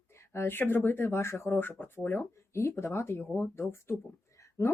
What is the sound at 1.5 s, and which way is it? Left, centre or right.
Speech, left.